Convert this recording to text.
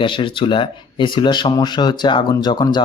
গ্যাসের চুলা। এই চুলার সমস্যা হচ্ছে আগুন যখন।